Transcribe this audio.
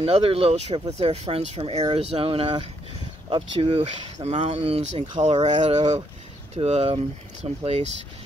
Another little trip with their friends from Arizona up to the mountains in Colorado to someplace.